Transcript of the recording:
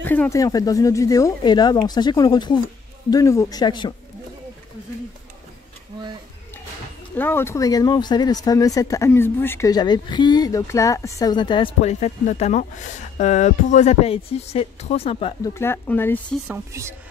Présenté en fait dans une autre vidéo. Et là, bon, sachez qu'on le retrouve de nouveau chez Action. Là, on retrouve également, vous savez, le fameux set amuse-bouche que j'avais pris. Donc là, ça vous intéresse pour les fêtes notamment. Pour vos apéritifs, c'est trop sympa. Donc là, on a les 6 en plus.